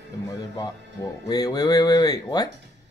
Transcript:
The mother box. Whoa, wait, wait, wait, wait, wait. What?